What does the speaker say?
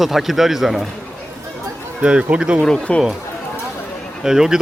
다 기다리잖아. 예, 거기도 그렇고, 예, 여기도.